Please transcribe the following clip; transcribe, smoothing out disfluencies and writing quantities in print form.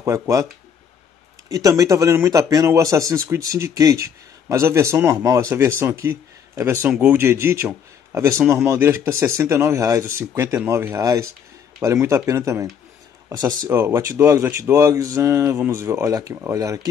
Cry 4. E também tá valendo muito a pena o Assassin's Creed Syndicate, mas a versão normal, essa versão aqui é a versão Gold Edition. A versão normal dele acho que tá R$ 69 ou R$ 59, vale muito a pena também. Watch Dogs, vamos ver, olhar aqui.